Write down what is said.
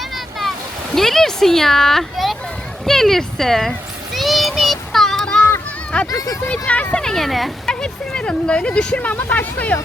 Gelirsin ya. Gelirsin. Simit baba. Atlas'a simit versene gene. Hepsini ver Anıl öyle. Düşürme ama başka yok.